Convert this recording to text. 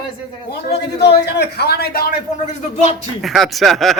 15 KG তো এখানে খাওয়া নাই দাওয়া নাই, 15 কেজি তো দোয়াচ্ছি। আচ্ছা।